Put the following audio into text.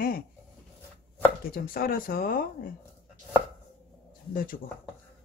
이렇게 좀 썰어서 넣어주고.